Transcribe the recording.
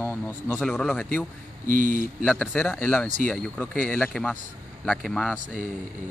No se logró el objetivo. Y la tercera es la vencida. Yo creo que es la que más.